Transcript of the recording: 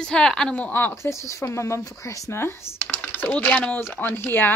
This is her animal ark. This was from my mum for Christmas. So all the animals on here.